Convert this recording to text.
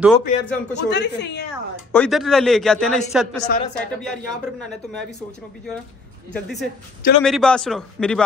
दो पेयर्स हैं, उनको छोड़ देते हैं। उधर ही सही है यार। वो इधर लेके आते हैं ना इस छत पे सारा सेटअप यार यहाँ पर बनाना है। तो मैं भी सोच रहा हूँ अभी जो है जल्दी से। चलो मेरी बात सुनो, मेरी बात।